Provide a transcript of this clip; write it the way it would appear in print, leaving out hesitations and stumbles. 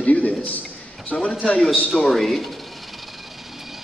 Do this. So I want to tell you a story.